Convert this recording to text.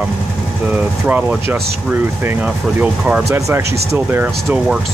The throttle adjust screw thing for the old carbs. That's actually still there. It still works.